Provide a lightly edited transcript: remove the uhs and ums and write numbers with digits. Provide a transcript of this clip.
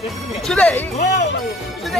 Today.